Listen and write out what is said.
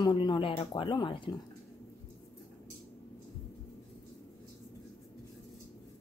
ሞሊኖ ላይ አደርገዋለሁ ማለት ነው።